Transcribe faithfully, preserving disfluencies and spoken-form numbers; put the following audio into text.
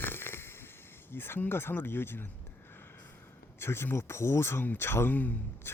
이 산과 산으로 이어지는 저기 뭐 보성, 장흥.